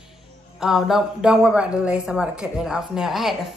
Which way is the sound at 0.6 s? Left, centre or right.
Centre.